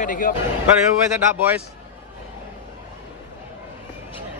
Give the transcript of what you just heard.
দেখিব পাইছে দা বইজ।